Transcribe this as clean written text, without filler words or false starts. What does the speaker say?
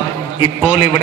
ഇപ്പോൾ ഇവിടെ.